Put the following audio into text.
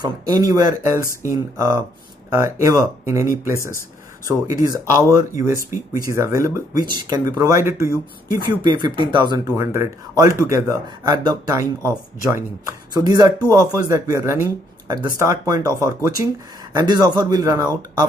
From anywhere else in ever in any places. So it is our USP which is available, which can be provided to you if you pay 15,200 altogether at the time of joining. So these are two offers that we are running at the start point of our coaching, and this offer will run out.